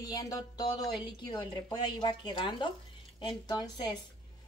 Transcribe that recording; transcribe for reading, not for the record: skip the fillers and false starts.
Viendo todo el líquido del repollo ahí va quedando. Entonces,